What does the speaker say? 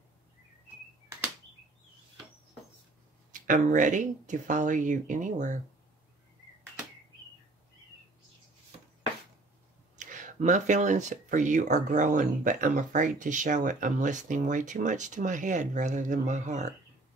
I'm ready to follow you anywhere. My feelings for you are growing, but I'm afraid to show it. I'm listening way too much to my head rather than my heart.